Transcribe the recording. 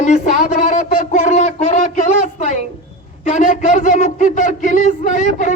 त्यांनी सातबारा तर कोरा केलाच नाही, त्याने कर्जमुक्ती तर केलीच नाही.